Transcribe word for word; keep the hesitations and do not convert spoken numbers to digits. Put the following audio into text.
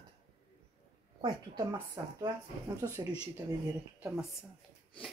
Qua è tutto ammassato, eh? Non so se riuscite a vedere, è tutto ammassato.